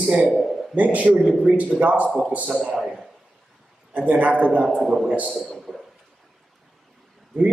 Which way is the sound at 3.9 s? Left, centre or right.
Right.